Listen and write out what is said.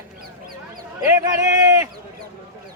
ए गाडी.